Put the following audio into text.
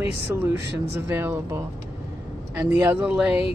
Solutions available. And the other leg.